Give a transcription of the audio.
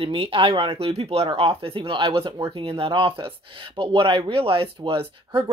Me, ironically, with people at our office, even though I wasn't working in that office. But what I realized was her